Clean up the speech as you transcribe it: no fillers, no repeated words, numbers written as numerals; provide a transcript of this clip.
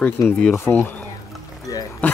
Freaking beautiful. Yeah.